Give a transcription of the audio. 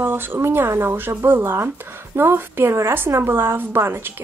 Волос. У меня она уже была, но в первый раз она была в баночке.